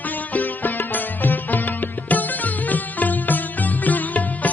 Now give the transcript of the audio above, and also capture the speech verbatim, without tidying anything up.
(no speech)